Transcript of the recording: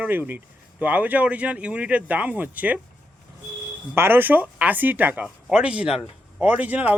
Unit. তো Ahuja original ইউনিটের দাম হচ্ছে 1280 টাকা। অরিজিনাল।